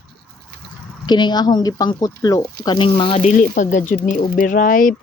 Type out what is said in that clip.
Kining ahong gipangkutlo kaning mga dili pa gajud ni overripe.